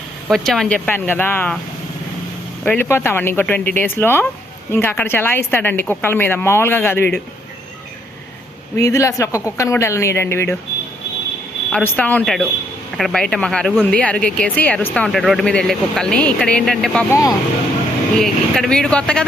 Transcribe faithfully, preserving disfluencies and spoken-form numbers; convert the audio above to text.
వచ్చామని చెప్పాను కదా, వెళ్ళిపోతామండి ఇంకో ట్వంటీ డేస్లో. ఇంకా అక్కడ చలాయిస్తాడండి కుక్కల మీద, మామూలుగా కాదు వీడు. వీధులు అసలు ఒక్క కుక్కను కూడా వెళ్ళనీయడండి వీడు, అరుస్తూ ఉంటాడు. అక్కడ బయట మాకు అరుగు ఉంది, అరుగెక్కేసి అరుస్తూ ఉంటాడు రోడ్డు మీద వెళ్ళే కుక్కల్ని. ఇక్కడ ఏంటంటే పాపం ఈ- ఇక్కడ వీడు కొత్త కదా.